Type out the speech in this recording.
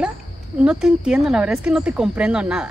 No te entiendo, la verdad es que no te comprendo nada.